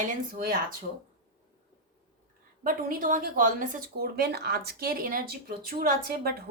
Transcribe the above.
Silence হয়ে আছো, but উনি তোমাকে কল মেসেজ করবেন। আজকের এনার্জি প্রচুর আছে, বাট।